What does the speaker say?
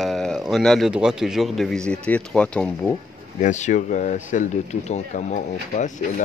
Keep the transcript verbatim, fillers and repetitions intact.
On a le droit toujours de visiter trois tombeaux. Bien sûr, euh, celle de Toutankhamon en face. Et là,